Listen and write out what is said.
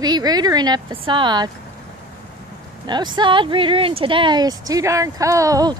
Be rootering up the sod. No sod rootering today. It's too darn cold.